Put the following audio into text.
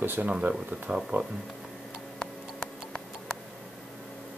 Focus in on that with the top button.